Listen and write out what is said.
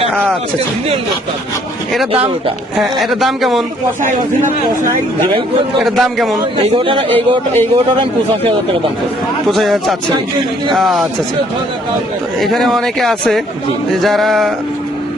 আচ্ছা আচ্ছা, এটার দাম, হ্যাঁ, এটার দাম কেমন? জি ভাই, এটার দাম কেমন? এই গরুটার আমি 85,000 টাকা দাম চাচ্ছি। 85,000 চাচ্ছেন। আচ্ছা আচ্ছা, তো এখানে অনেকে আছে যে যারা।